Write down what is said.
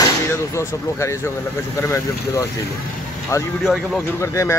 उम्मीद है दोस्तों सब लोग खैरियत से होंगे। अल्लाह का शुक्र है मैं भी आपके दोस्त ठीक हूँ। आज की वीडियो, आज के ब्लॉग शुरू करते हैं। मैं।